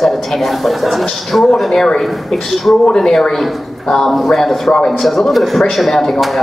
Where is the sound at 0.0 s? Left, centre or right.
Centre.